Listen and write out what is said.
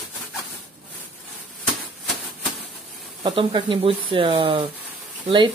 Потом как-нибудь later.